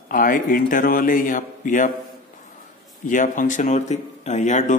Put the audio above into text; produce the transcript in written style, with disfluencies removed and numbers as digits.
I interval आहे या फंक्शनवरती, या.